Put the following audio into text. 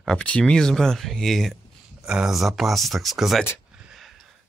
Оптимизма и запас, так сказать,